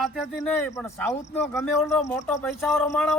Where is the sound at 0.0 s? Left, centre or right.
Centre.